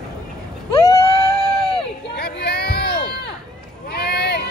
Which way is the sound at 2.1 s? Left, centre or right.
Left.